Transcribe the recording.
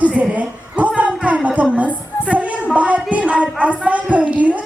Üzere Kozan Kaymakamımız Sayın Bahattin Alp Arslanköylü'yü.